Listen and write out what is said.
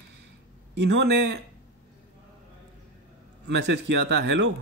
इन्होंने मैसेज किया था, हेलो।